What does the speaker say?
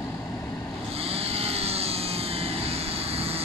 (no speech)